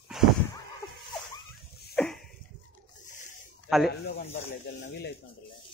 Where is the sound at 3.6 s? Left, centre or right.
Centre.